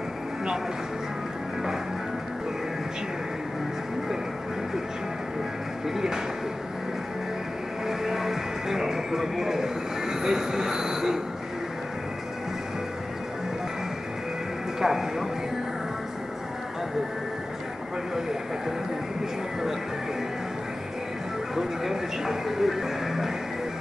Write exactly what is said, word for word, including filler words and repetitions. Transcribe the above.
No, sono decine di Spielberg, tutto il cinema che, che lì ha fatto. È un capolavoro del film di DiCaprio, poi lui ha fatto un pubblico dove grande cinema.